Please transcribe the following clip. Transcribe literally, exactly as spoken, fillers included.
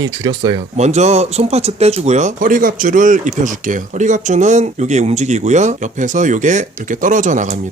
줄였어요. 먼저 손 파츠 떼주고요. 허리갑주를 입혀줄게요. 허리갑주는 요게 움직이고요. 옆에서 요게 이렇게 떨어져 나갑니다.